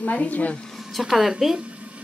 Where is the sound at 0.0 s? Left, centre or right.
Left.